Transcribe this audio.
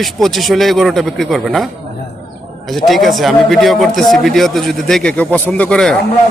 25 হলে এই গরুটা বিক্রি করবে না? আচ্ছা ঠিক আছে, আমি ভিডিও করতেছি, ভিডিওতে যদি দেখে কেউ পছন্দ করে।